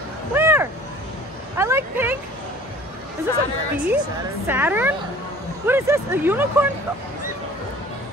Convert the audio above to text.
Where? I like pink. Is this a bee? Saturn? What is this? A unicorn?